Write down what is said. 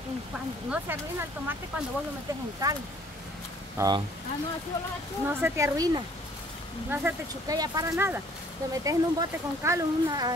No se arruina el tomate cuando vos lo metes en cal. Ah. Ah, no, así lo No se te arruina. No se te chuquea para nada. Te metes en un bote con cal, en una.